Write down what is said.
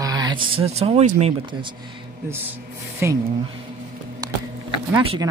It's always made with this thing. I'm actually gonna